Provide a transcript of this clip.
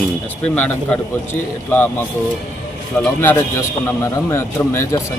SP madam కాడికి వచ్చి ఇట్లా మాకు ఇట్లా లవ్ మ్యారేజ్ చేసుకున్నాం మేడం, మేము ఇద్దరం మేజర్స్ అని.